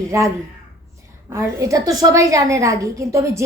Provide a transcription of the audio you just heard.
রাগি। আর এটা তো সবাই জানে রাগি, কিন্তু আমি।